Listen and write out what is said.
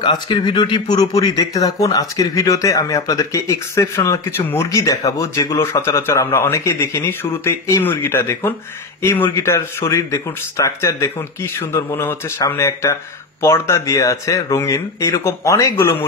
আজকের ভিডিওটি পুরোপুরি দেখতে থাকুন। আজকের ভিডিওতে আমি আপনাদেরকে এক্সেপশনাল কিছু মুরগি দেখাবো যেগুলো সচরাচর আমরা অনেকেই দেখিনি। শুরুতে এই মুরগিটা দেখুন, এই মুরগিটার শরীর দেখুন, স্ট্রাকচার দেখুন, কি সুন্দর মনে হচ্ছে। সামনে একটা পর্দা দিয়ে আছে রঙিন। এইরকম অনেকগুলো।